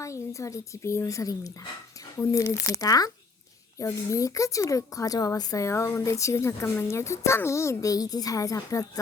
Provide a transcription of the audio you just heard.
윤설이 TV 윤설입니다. 오늘은 제가 여기 밀크츄를 가져와 봤어요. 근데 지금 잠깐만요. 초점이 네, 이제 잘 잡혔죠?